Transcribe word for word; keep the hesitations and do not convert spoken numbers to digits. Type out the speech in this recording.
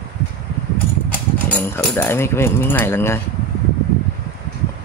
Mình thử để mấy cái miếng này lên ngay.